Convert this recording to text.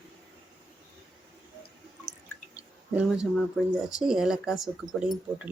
எலுமிச்சம்பழம் புழிஞ்சாச்சு. ஏலக்காய் சுக்கு பொடியும் போட்டு.